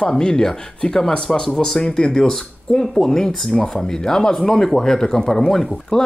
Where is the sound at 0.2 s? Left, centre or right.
Centre.